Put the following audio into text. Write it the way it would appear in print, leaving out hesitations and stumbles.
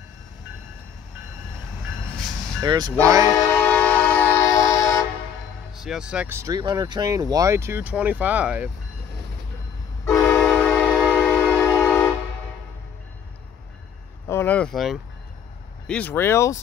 There's Y CSX Streetrunner train Y225. Oh, another thing. These rails